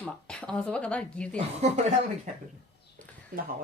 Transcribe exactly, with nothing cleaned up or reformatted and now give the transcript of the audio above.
Ağzıma kadar girdi yani. Oraya mı geldi? Daha.